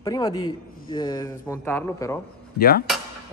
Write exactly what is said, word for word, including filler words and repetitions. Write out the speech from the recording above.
Prima di eh, smontarlo però, Yeah.